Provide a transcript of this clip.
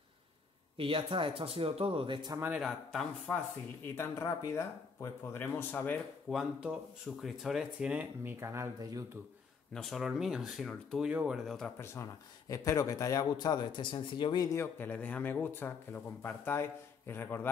Y ya está, esto ha sido todo. De esta manera tan fácil y tan rápida, pues podremos saber cuántos suscriptores tiene mi canal de YouTube. No solo el mío, sino el tuyo o el de otras personas. Espero que te haya gustado este sencillo vídeo, que le deis a me gusta, que lo compartáis y recordad.